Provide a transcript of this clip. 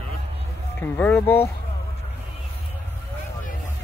Convertible.